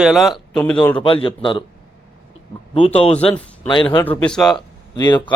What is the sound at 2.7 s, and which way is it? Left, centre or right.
Speech, left.